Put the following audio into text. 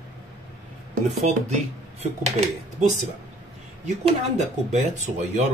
نفضي في كوبايات. بص بقى، يكون عندك كوبايات صغيرة.